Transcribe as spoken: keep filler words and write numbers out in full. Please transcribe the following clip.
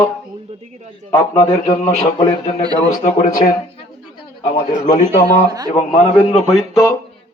আপনাদের জন্য, সকলের জন্য ব্যবস্থা করেছেন আমাদের ললিতা মা এবং মানবেন্দ্র বৈদ্য।